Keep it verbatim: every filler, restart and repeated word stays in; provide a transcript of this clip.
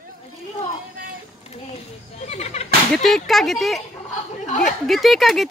Giti ka, giti. Giti ka, giti.